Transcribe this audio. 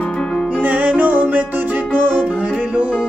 नैनों में तुझको भर लूं।